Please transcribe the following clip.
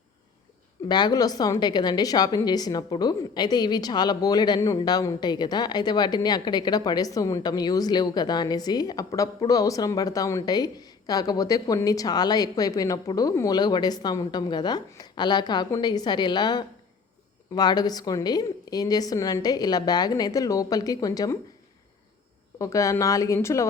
బ్యాగులు వస్తూ ఉంటాయి కదండి షాపింగ్ చేసినప్పుడు. అయితే ఇవి చాలా బోలెడన్ని ఉంటాయి కదా. అయితే వాటిని అక్కడెక్కడ పడేస్తూ ఉంటాం, యూజ్ లేవు కదా అనేసి. అప్పుడప్పుడు అవసరం పడుతూ ఉంటాయి. కాకపోతే కొన్ని చాలా ఎక్కువైపోయినప్పుడు మూలకు పడేస్తూ ఉంటాం కదా. అలా కాకుండా ఈసారి ఎలా వాడుకోండి. ఏం చేస్తున్నానంటే ఇలా బ్యాగ్ని అయితే లోపలికి కొంచెం ఒక 4 ఇంచుల.